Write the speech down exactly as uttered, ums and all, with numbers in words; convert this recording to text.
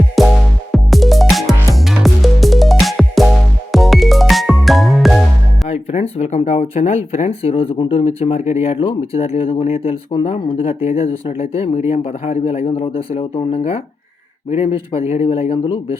Hi friends, welcome to our channel. Friends, ఈరోజు గుంటూరు మిర్చి market యార్డ్లో మిర్చి ధరలు ఏ విధంగా ఉన్నాయో తెలుసుకుందాం. ముందుగా తేజ చూసినట్లయితే మీడియం పదహారు వేల ఐదు వందల వద్ద సేల్ అవుతూ ఉండగా, మీడియం బెస్ట్ పదిహేడు వేల ఐదు వందలు, బెస్ట్.